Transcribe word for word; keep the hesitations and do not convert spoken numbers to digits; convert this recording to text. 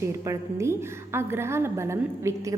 ఏర్పడుతుంది. ఆ గ్రహాల బలం వ్యక్తిగత.